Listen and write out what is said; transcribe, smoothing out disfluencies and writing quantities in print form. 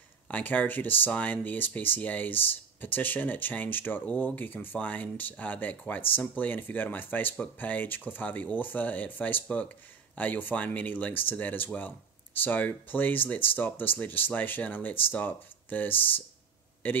I encourage you to sign the SPCA's petition at change.org. You can find that quite simply, and if you go to my Facebook page, Cliff Harvey Author at Facebook, you'll find many links to that as well. So please, let's stop this legislation and let's stop this